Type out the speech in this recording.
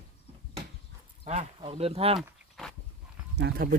ไปออกเดินทาง นะท่านผู้